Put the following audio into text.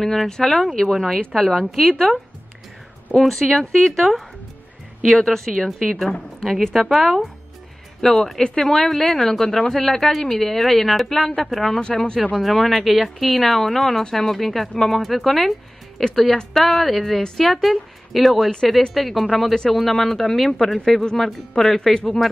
En el salón. Y bueno, ahí está el banquito, un silloncito y otro silloncito. Aquí está Pau. Luego, este mueble nos lo encontramos en la calle y mi idea era llenar de plantas, pero ahora no sabemos si lo pondremos en aquella esquina o no, no sabemos bien qué vamos a hacer con él. Esto ya estaba desde Seattle. Y luego el set este que compramos de segunda mano también por el Facebook.